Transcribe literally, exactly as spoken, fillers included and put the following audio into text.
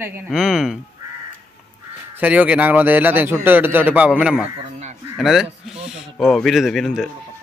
ம் சரி, ஓகே. நாங்கள் வந்து எல்லாத்தையும் சுட்டு எடுத்து விட்டு பார்ப்போம். என்னம்மா என்னது? ஓ, விருது விருந்து.